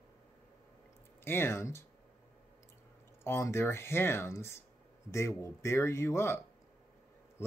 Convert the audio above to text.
And on their hands they will bear you up,